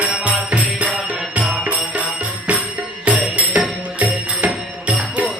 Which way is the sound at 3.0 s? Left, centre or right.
Right.